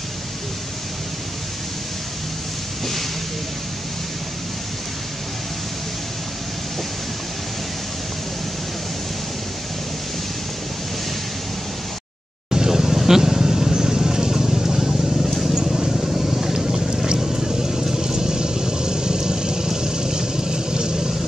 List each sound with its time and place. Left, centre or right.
12.4 s vehicle: right
16.6 s boat: right
17.2 s vehicle: centre